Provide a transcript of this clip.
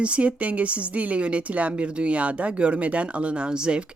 Cinsiyet dengesizliğiyle yönetilen bir dünyada görmeden alınan zevk,